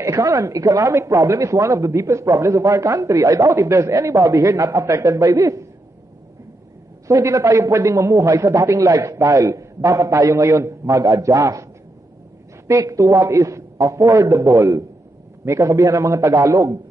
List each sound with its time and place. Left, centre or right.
0.0 s a man's voice: right
7.1 s a man's voice: right
12.6 s a man's voice: right